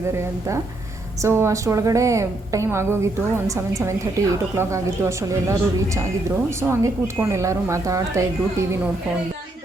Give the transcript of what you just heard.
ಅಂತ. So ಅಷ್ಟರೊಳಗಡೆ time ಆಗೋಗಿತ್ತು. ಒಂದು 7, 7:30, 8 o'clock ಆಗಿತ್ತು. ಅಷ್ಟರಲ್ಲಿ ಎಲ್ಲರೂ ರೀಚ್ ಆಗಿದ್ದರು. ಸೊ ಹಂಗೆ ಕೂತ್ಕೊಂಡು ಎಲ್ಲರೂ ಮಾತಾಡ್ತಾಯಿದ್ರು ಟಿವಿ ನೋಡ್ಕೊಂಡು.